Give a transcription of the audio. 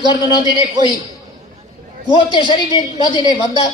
गर्न नदिने कोही को त्यसरी नदिने भन्दा।